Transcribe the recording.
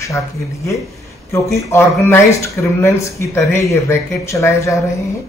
के लिए, क्योंकि ऑर्गेनाइज्ड क्रिमिनल्स की तरह ये रैकेट चलाए जा रहे हैं।